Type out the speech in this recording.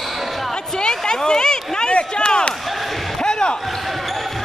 That's it. That's it. Nice job. Nick, Come on. Head up.